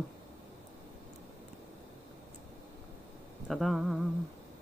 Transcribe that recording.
Ta-da!